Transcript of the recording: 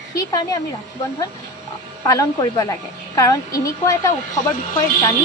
সেইকাৰণে আমি ৰাখী বন্ধন পালন কৰিব লাগে, কাৰণ এনেকুৱা এটা উৎসৱৰ বিষয়ে জানি।